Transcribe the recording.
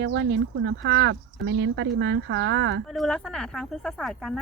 รียกว่าเน้นคุณภาพ ไม่เน้นปริมาณค่ะ มาดูลักษณะทางพฤกษศาสตร์กันนะ